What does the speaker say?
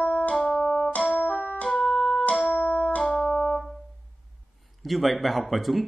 Như vậy bài học của chúng